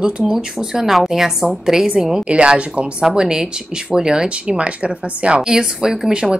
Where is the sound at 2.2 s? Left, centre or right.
Right.